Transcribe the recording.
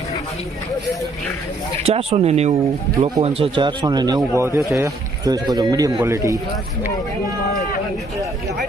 490 લોકવન છે, 490 ભાવ થયો છે. જોઈ શકો છો, મીડિયમ ક્વોલિટી.